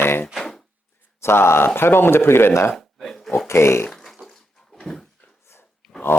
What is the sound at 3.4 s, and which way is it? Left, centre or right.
Speech, left.